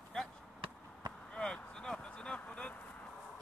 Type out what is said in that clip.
Catch. Good. That's enough. That's enough. Well done.